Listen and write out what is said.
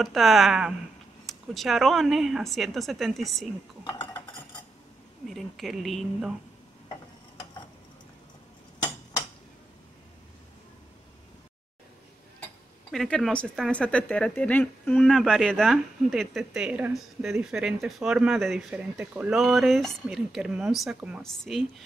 Porta cucharones a 175. Miren qué lindo. Miren qué hermosas están esas teteras. Tienen una variedad de teteras de diferentes formas, de diferentes colores. Miren qué hermosa, como así.